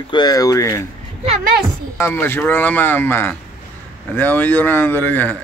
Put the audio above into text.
5 euro. La Messi. Mamma, ci prova la mamma. Andiamo migliorando, raga.